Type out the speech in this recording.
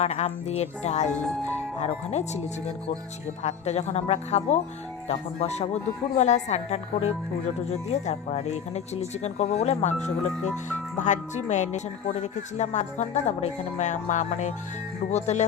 আর আম দিয়ে ডাল, আর ওখানে চিলি চিকেন করছি। ভাতটা যখন আমরা খাবো তখন বসাবো দুপুরবেলা স্নান টান করে পুজো টুজো দিয়ে তারপর। আর এখানে চিলি চিকেন করবো বলে মাংসগুলোকে ভাজছি, ম্যারিনেশন করে রেখেছিলাম আধ ঘন্টা। তারপরে এখানে মানে ডুবো তেলে।